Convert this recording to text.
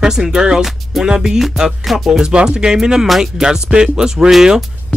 Pressing girls wanna be a couple. Miss Boster gave me the mic, gotta spit what's real.